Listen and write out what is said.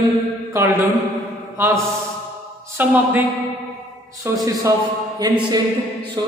Khaldun are some of the sources of ancient.